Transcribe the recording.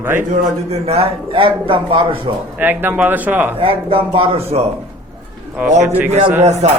ভাই? এই জোড়া যদি নেয় একদম 1200। একদম 1200। একদম 1200। ওকে, ঠিক আছে।